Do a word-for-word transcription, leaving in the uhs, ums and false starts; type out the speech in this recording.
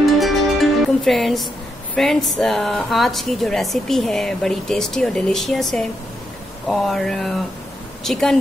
Friends friends आज की जो रेसिपी है बड़ी टेस्टी और डिलीशियस है और चिकन।